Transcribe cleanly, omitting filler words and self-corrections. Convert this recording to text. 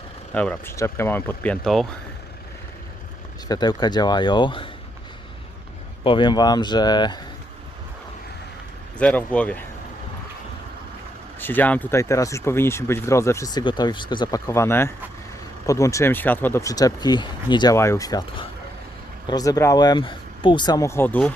Dobra, przyczepkę mamy podpiętą. Światełka działają. Powiem wam, że zero w głowie. Siedziałem tutaj teraz, już powinniśmy być w drodze, wszyscy gotowi, wszystko zapakowane. Podłączyłem światła do przyczepki, nie działają światła. Rozebrałem pół samochodu.